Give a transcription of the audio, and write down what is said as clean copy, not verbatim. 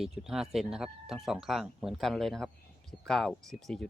4.5 เซนนะครับ ทั้งสองข้างเหมือนกันเลยนะครับ 19 14.